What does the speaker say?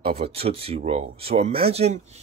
of a Tootsie Roll. So imagine